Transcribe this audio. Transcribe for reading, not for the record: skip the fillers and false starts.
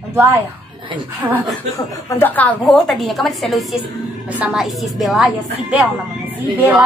Untuak ayo. Untuak kabo tadinyo kan masih Isis bersama Isis Bella ya, si Bel namanya, si Bella.